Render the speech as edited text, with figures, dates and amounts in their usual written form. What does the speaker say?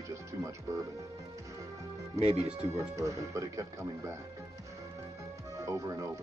Just too much bourbon. Maybe just too much bourbon. But it kept coming back. Over and over.